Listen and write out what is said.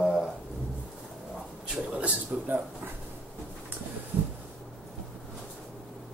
I'll show you while this is booting up.